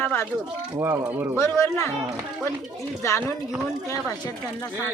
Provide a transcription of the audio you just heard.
बाजून. वा वा, बरोबर. बरोबर ना? पण ती जाणून घेऊन त्या भाषेत त्यांना.